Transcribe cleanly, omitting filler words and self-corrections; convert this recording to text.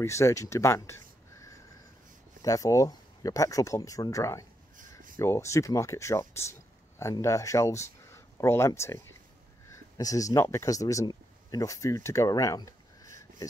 Surge in demand. Therefore, your petrol pumps run dry. Your supermarket shops and shelves are all empty. This is not because there isn't enough food to go around. It's